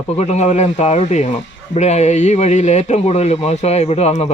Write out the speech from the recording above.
അപ്പുക്കുട്ടൻ കവലയും താഴോട്ട് ചെയ്യണം. ഇവിടെ ഈ വഴിയിൽ ഏറ്റവും കൂടുതൽ മോശമായ ഇവിടെ വന്ന്.